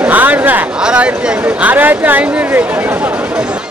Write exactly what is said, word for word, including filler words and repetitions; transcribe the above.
ஆறரை. ஆறாயிரத்தி ஐநூறு. ஆறாயிரத்தி ஐநூறு.